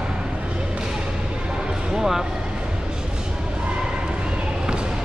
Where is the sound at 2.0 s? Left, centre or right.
Centre.